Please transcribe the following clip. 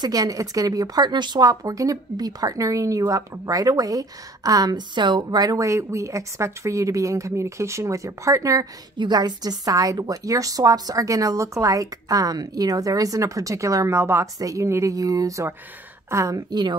Again, it's going to be a partner swap. We're going to be partnering you up right away. So right away, we expect for you to be in communication with your partner. You guys decide what your swaps are going to look like. You know, there isn't a particular mailbox that you need to use or, you know,